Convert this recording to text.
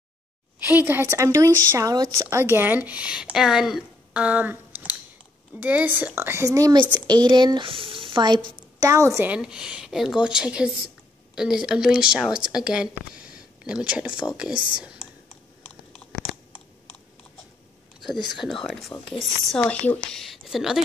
Hey guys, I'm doing shoutouts again, and his name is Aiden 5000, and go check his, and this, I'm doing shoutouts again. Let me try to focus, because it's kind of hard to focus. So there's another.